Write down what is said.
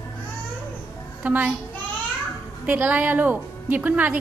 ทำไม ติดอะไรอะลูก หยิบขึ้นมาสิ